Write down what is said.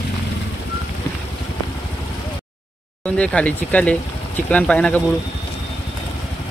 खाली चिखल आहे, चिखलान पाय नका बुडू.